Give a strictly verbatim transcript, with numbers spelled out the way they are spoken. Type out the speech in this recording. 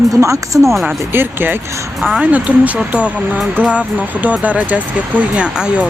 Buni aksini oladi. Erkak ayni turmush o'rtog'ini главный xudo darajasiga qo'ygan ayol.